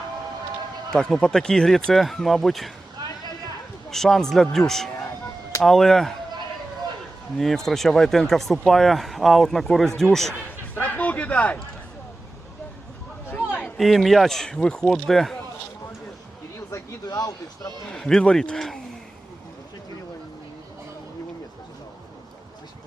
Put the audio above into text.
Так, ну по такій грі це, мабуть, шанс для ДЮСШ. Але ні, втрачає Войтенка, вступає, аут на користь ДЮСШ. Штрафну кидай! І м'яч виходить Кирилл, закидывай аут и в штрафную. Від воріт.